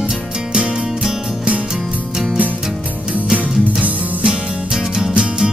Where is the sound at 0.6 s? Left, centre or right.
Right.